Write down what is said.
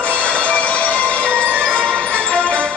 (no speech)